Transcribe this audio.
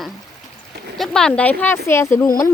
จักบ้านใดพาแซ่สะดุ้งมัน